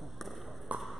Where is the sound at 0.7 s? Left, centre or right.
Right.